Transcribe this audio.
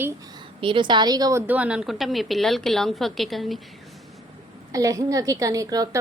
మీరు శారీగా వద్దు అని అనుకుంటే మీ పిల్లలకి లాంగ్ ఫ్రాక్కి కానీ, లెహెంగాకి కానీ, క్రాప్.